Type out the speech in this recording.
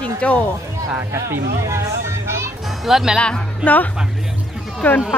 จิงโจ้ ปลากระติม เลิศไหมล่ะ เนาะเกินไป